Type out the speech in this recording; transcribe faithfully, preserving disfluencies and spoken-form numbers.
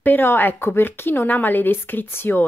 Però ecco, per chi non ama le descrizioni,